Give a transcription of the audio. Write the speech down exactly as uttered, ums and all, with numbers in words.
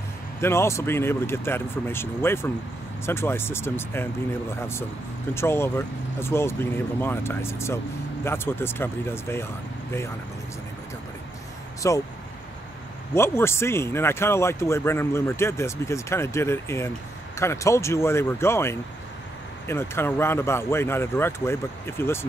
Then also being able to get that information away from centralized systems and being able to have some control over it, as well as being able to monetize it. So that's what this company does, Vayon. Vayon, I believe, is the name of the company. So what we're seeing, and I kind of like the way Brendan Blumer did this because he kind of did it in, kind of told you where they were going in a kind of roundabout way, not a direct way, but if you listen